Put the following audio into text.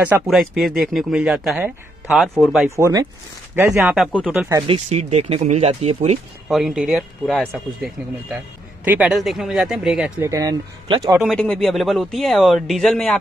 ऐसा पूरा स्पेस देखने को मिल जाता है थार 4x4 में। गाइस यहाँ पे आपको total fabric seat देखने को मिल जाती है पूरी, और इंटीरियर पूरा ऐसा कुछ देखने को मिलता है। 3 पैडल्स देखने को मिल जाते हैं, brake, accelerator and clutch. Automatic में भी अवेलेबल होती है और डीजल में।